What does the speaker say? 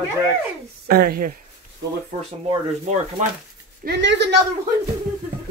Yes. All right, here. Let's go look for some more. There's more. Come on. And then there's another one.